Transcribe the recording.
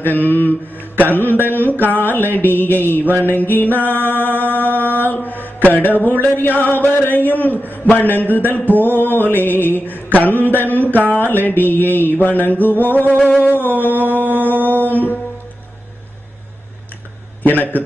கந்தன் காலடியை வணங்கினால் கடவுளர் யாவரையும் வணங்குதல் போலே கந்தன் காலடியை வணங்குவோம். எனக்கு.